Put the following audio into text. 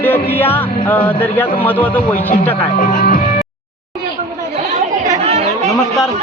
की या दर्ग्याचं महत्त्वाचं वैशिष्ट्य काय? नमस्कार.